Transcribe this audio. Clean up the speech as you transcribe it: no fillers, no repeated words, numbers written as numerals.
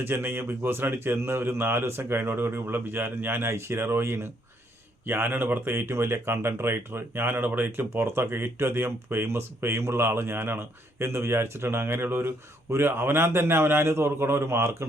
വെച്ചിട്ടുണ്ടെങ്കിൽ ബിഗ് ബോസിനോട് ചെന്ന് ഒരു 4 ദിവസം കഴിഞ്ഞോടുകൂടി ഉള്ള വിചാരം ഞാൻ ഐശ്വര്യ റായിയാണ്, ഞാനാണ് ഇവിടുത്തെ ഏറ്റവും വലിയ കണ്ടന്റ് റൈറ്റർ, ഞാനാണ് ഇവിടെ ഏറ്റവും പുറത്തൊക്കെ ഏറ്റവും അധികം ഫെയിമുള്ള ആൾ ഞാനാണ് എന്ന് വിചാരിച്ചിട്ടാണ്. അങ്ങനെയുള്ള ഒരു അവനാൻ തന്നെ അവനാന് തോർക്കണ ഒരു മാർക്ക്.